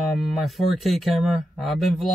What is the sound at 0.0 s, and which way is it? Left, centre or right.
Speech, centre.